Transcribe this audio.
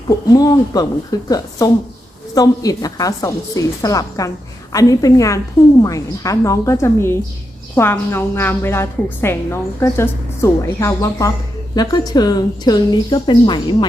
ม่วงเปิ่มคือเกิดส้มส้มอิฐนะคะสองสีสลับกัน อันนี้เป็นงานพุ่งใหม่นะคะ น้องก็จะมีความเงางามเวลาถูกแสงน้องก็จะสวยค่ะวับวับแล้วก็เชิงนี้ก็เป็นไหมไหม